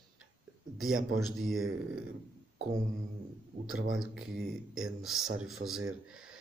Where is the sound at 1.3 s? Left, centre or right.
Centre.